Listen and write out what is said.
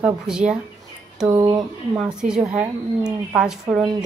का भुजिया। तो मासी जो है पाँच फोड़न।